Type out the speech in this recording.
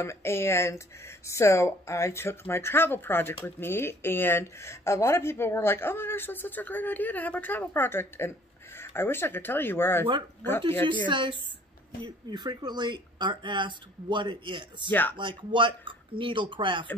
And so I took my travel project with me, and a lot of people were like, oh my gosh, that's such a great idea to have a travel project. And I wish I could tell you where I got the idea. What did you say? You frequently are asked what it is. Yeah. Like what needlecraft.